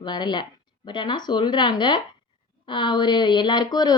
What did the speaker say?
வரலை. பட் ஆனால் சொல்கிறாங்க, ஒரு எல்லாருக்கும் ஒரு.